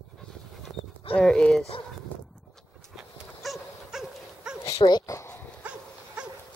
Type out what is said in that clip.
There is Shrek.